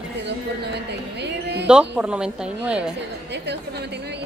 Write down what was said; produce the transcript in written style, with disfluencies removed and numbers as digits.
Este 2 por 99. 2 por 99. Este 2 por 99.